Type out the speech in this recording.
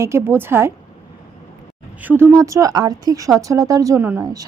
মেয়েকে বোঝায় শুধুমাত্র আর্থিক সচ্ছলতার জন্য নয়।